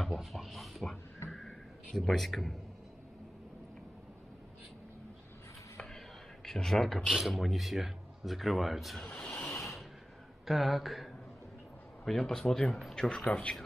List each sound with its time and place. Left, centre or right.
0.0 s speech: centre
1.3 s a sound: centre
6.4 s speech: centre
7.1 s speech: centre
9.2 s a sound: centre
10.4 s speech: centre
13.3 s speech: left